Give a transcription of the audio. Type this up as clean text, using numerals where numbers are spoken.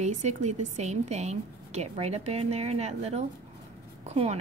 Basically the same thing. Get right up in there in that little corner.